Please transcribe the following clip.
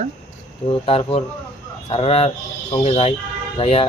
তো তারপর স্যাররা সঙ্গে যাই, যাইয়া।